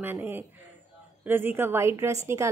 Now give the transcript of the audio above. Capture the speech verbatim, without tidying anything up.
मैंने रज़ी का वाइट ड्रेस निकाला।